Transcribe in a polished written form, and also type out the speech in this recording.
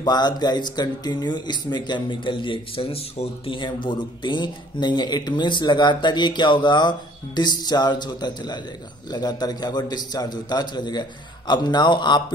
बाद guys continue इसमें chemical reactions होती हैं, वो रुकती नहीं है। It means लगातार ये क्या होगा, डिस्चार्ज होता चला जाएगा, लगातार क्या होगा, डिस्चार्ज होता चला जाएगा। अब नाउ आप।